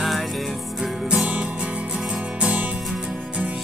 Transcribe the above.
Shining through.